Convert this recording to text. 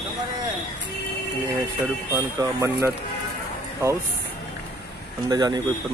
ये है शाहरुख खान का मन्नत हाउस। अंदर जाने की कोई।